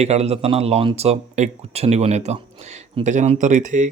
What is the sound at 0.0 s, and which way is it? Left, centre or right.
Speech, right.